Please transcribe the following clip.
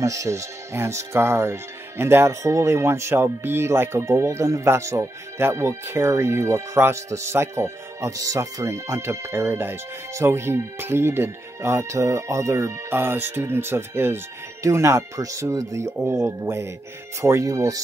Blemishes and scars. And that Holy One shall be like a golden vessel that will carry you across the cycle of suffering unto paradise. So he pleaded to other students of his, do not pursue the old way, for you will